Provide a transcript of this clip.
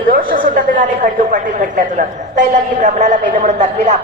दोष सुटत झाले खंडू पाटील खटल्यातून. तैलंगी ब्राह्मणाला मेलं म्हणून दाखविला.